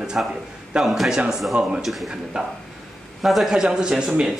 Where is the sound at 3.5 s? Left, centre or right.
Centre.